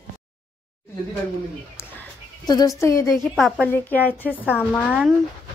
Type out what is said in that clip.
तो दोस्तों ये देखिए पापा लेके आए थे सामान।